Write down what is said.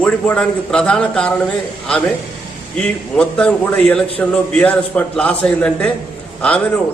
ఓడిపోవడానికి ప్రధాన కారణమే ఆమె. ఈ మొత్తం కూడా ఈ ఎలక్షన్లో BRS party loss అయిందంటే ఆమెను.